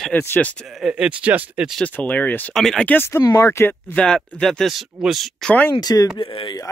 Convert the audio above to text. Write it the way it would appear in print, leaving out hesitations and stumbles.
It's just hilarious. I mean, I guess the market that this was trying to,